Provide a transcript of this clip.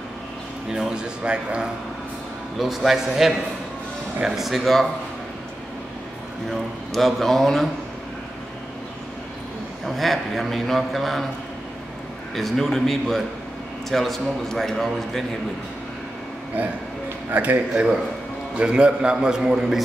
You know, it's just like a little slice of heaven. I got a cigar, you know, love the owner. I'm happy. I mean, North Carolina is new to me, but Taylor Smoker's like it always been here with me. Man, I can't, hey look, there's not much more than be